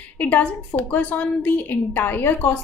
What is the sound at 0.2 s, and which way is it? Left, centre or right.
A woman's voice, left.